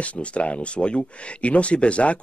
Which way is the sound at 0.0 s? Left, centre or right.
Left.